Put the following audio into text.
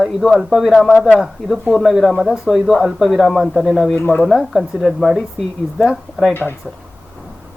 ಇದು ಅಲ್ಪ ವಿರಾಮದ, ಇದು ಪೂರ್ಣ ವಿರಾಮದ. ಸೊ ಇದು ಅಲ್ಪ ವಿರಾಮ ಅಂತಾನೆ ನಾವೇನು ಮಾಡೋಣ, ಕನ್ಸಿಡರ್ ಮಾಡಿ. C is the right answer.